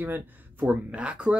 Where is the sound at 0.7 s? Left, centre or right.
Right.